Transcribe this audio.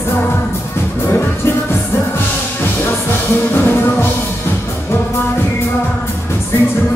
Vraćam se, ja sa kulturom,